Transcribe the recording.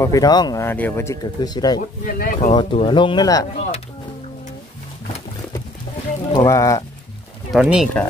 ພີ່ນ້ອງ ດຽວບ່າວຈິດກໍຄືຊິໄດ້ຂໍຕົວລົງນັ້ນລະ ເພາະວ່າຕອນນີ້ກະ